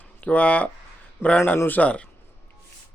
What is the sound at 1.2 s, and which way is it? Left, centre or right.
Speech, left.